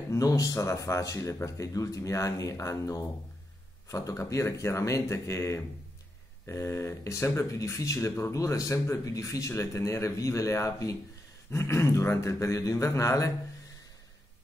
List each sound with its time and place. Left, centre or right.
0.1 s speech: left